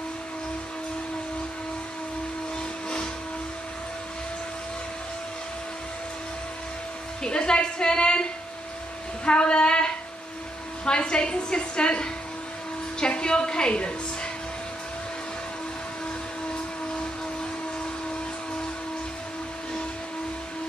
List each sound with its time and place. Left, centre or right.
7.2 s a woman's voice: left